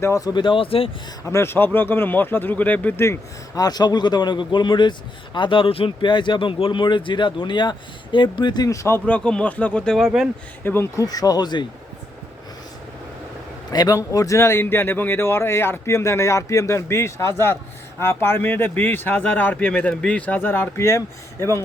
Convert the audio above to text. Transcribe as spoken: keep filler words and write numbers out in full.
দেওয়া ছবি দেওয়া আছে। আপনার সব রকমের মশলা শুরু করে এভরিথিং আর সবগুলো করতে পারবেন। গোলমরিচ, আদা, রসুন, পেঁয়াজ এবং গোলমরিচ, জিরা, ধনিয়া, এভরিথিং সব রকম মশলা করতে পারবেন এবং খুব সহজেই এবং অরিজিনাল ইন্ডিয়ান। এবং এটা ওর এই আরপিএম দেন, এই আরপিএম দেন বিশ হাজার পার মিনিটে, বিশ হাজার আরপিএম দেন, বিশ হাজার আরপিএম এবং।